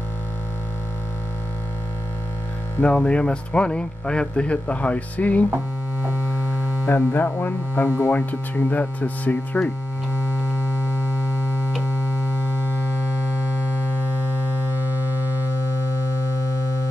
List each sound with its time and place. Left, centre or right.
2.8 s speech: centre
6.9 s speech: left
15.5 s music: left